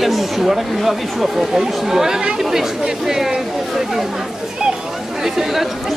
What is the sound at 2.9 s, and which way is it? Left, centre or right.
Speech, centre.